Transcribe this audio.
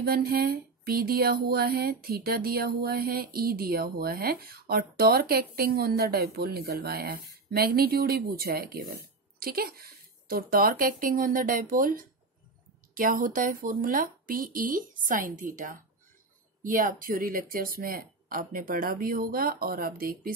Given है, P दिया हुआ है, थीटा दिया हुआ है, E दिया हुआ है और torque acting on the dipole निकलवाया है, मैग्नीट्यूड ही पूछा है केवल, ठीक है। तो torque acting on the dipole क्या होता है formula, PE sine theta. ये आप थ्योरी लेक्चर्स में आपने पढ़ा भी होगा और आप देख भी।